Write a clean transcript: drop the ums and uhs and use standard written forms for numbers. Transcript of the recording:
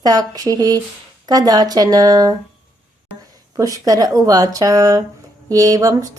ಸಾಕ್ಷಿಃ ಕದಾಚನ. ಪುಷ್ಕರ ಉವಾಚ. ಏವಂ.